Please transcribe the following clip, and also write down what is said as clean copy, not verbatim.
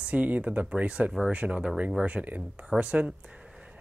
See either the bracelet version or the ring version in person.